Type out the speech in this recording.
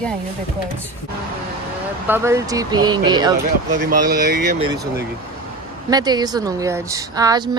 आई हूँ देखो आज बबल टी पियेंगे। अब अपना दिमाग लगाएगी या मेरी सुनेगी? मैं तेरी सुनूंगी आज। आज मैं।